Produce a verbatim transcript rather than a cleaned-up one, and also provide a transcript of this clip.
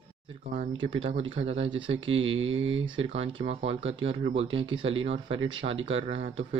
सिरकान के पिता को दिखाया जाता है, जिसे कि सिरकान की माँ कॉल करती है और फिर बोलती है कि सलीन और फरीद शादी कर रहे हैं। तो फिर।